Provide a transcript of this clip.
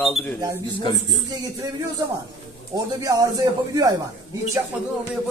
Kaldırıyor. Yani biz bozuksuz diye getirebiliyoruz ama orada bir arıza yapabiliyor hayvan. Hiç yapmadığını orada yapabiliyor.